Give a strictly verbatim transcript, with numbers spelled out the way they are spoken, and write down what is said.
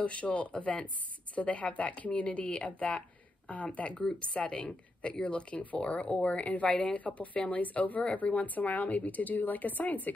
Social events, so they have that community of that, um, that group setting that you're looking for, or inviting a couple families over every once in a while, maybe to do like a science